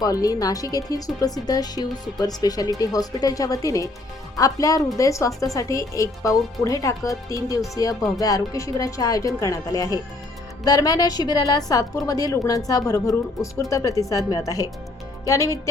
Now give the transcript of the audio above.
Colony, Nashik येथील सुप्रसिद्ध Shiv super speciality हॉस्पिटलच्या वतीने आपल्या हृदय स्वास्थ्यासाठी एक पाऊल पुढे टाकत 3 दिवसीय भव्य आरोग्य शिबिराचे आयोजन करण्यात आले आहे. दरम्यान, या शिबिराला सातपूरमधील रुग्णांचा भरभरून उत्स्फूर्त प्रतिसाद मिळत आहे. यानिमित्त.